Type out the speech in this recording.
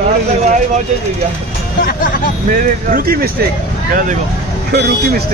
भाई बहुत चेंज हो गया। मेरे रुकी मिस्टेक। क्या देखो। रुकी मिस्टेक।